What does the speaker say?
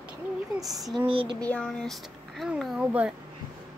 Can you even see me, to be honest? I don't know, but.